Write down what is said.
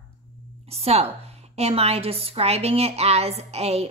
So, am I describing it as a